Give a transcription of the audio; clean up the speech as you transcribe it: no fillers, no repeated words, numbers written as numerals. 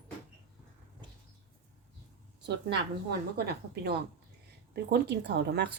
สดน้ำร้อนๆ มาก่อนนะพี่น้อง เป็นคนกินข้าวแล้วมัก